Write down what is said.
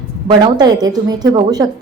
बनवता येते. तुम्ही इथे बघू शकता.